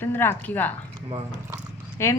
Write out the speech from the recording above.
రాఖీగా. ఏం?